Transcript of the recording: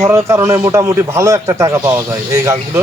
ধরার কারণে মোটামুটি ভালো একটা টাকা পাওয়া যায় এই গাছগুলো।